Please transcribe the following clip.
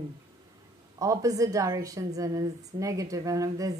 Opposite directions and it's negative, and if there's